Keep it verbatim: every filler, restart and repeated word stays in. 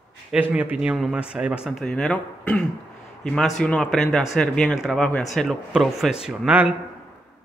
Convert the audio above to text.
Es mi opinión nomás, hay bastante dinero. Y más si uno aprende a hacer bien el trabajo y hacerlo profesional.